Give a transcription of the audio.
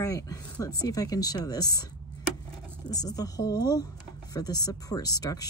All right, let's see if I can show this. This is the hole for the support structure.